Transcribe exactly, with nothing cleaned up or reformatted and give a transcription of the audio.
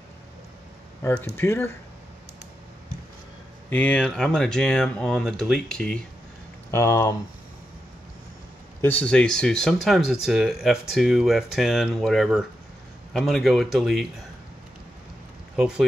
Our computer, and I'm gonna jam on the delete key. Um, this is ASUS. Sometimes it's a F two, F ten, whatever. I'm gonna go with delete. Hopefully.